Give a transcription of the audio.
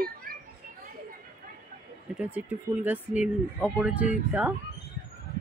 এটা হচ্ছে একটি ফুল গাছ, নীল অপরাজিতা।